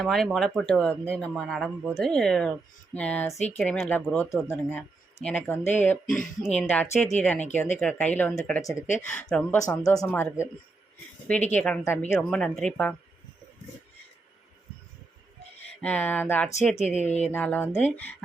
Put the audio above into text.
இந்த மாதிரி முளைப்புட்டு வந்து நம்ம நடும்போது சீக்கிரமே நல்லா க்ரோத் வந்துடுங்க. எனக்கு வந்து இந்த அட்சய தீதி அன்னைக்கு வந்து கையில் வந்து கிடச்சதுக்கு ரொம்ப சந்தோஷமாக இருக்குது. பிடிகே கண்ணன் தம்பிக்கு ரொம்ப நன்றிப்பா. அந்த அட்சய தீதினால் வந்து.